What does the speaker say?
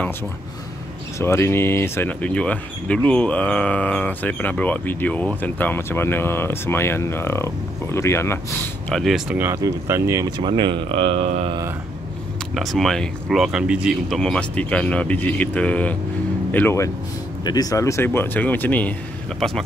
Semua. So hari ni saya nak tunjuk lah. Dulu saya pernah buat video tentang macam mana semaian pokok durian lah. Ada setengah tu tanya macam mana nak semai, keluarkan biji untuk memastikan biji kita elok kan. Jadi selalu saya buat cara macam ni. Lepas makan.